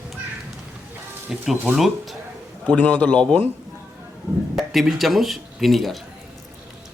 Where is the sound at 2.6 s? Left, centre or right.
Centre.